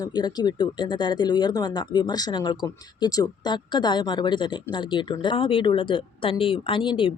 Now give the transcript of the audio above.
ഇറക്കിവിട്ടു എന്ന തരത്തിൽ ഉയർന്നുവന്ന വിമർശനങ്ങൾക്കും കിച്ചു തക്കതായ മറുപടി തന്നെ നൽകിയിട്ടുണ്ട്. ആ വീടുള്ളത് തന്റെയും അനിയന്റെയും.